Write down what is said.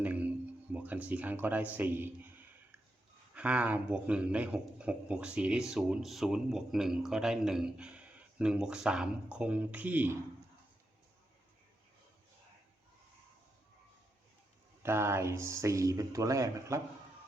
1 บวกกัน 4 ครั้งก็ได้ 4 5 บวก 1 ได้ 6 6 บวก 4 ได้ 0 0 บวก 1 ก็ได้ 1 1 บวก 3 คงที่ ได้ 4 เป็นตัวแรกนะครับ